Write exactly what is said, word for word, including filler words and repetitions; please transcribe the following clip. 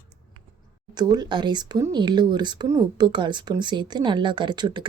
தூள் அரை ஸ்பூன், எள்ளு ஒரு ஸ்பூன், உப்பு கால் ஸ்பூன் சேர்த்து நல்லா கரைச்சி விட்டுக்க.